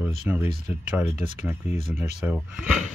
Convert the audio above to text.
There's no reason to try to disconnect these, and they're so